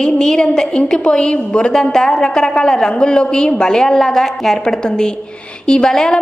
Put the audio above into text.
నీరంతా ఇంకిపోయి బురదంతా రకరకాల రంగుల్లోకి వలయాల్లాగా ఏర్పడుతుంది. ఈ వలయాల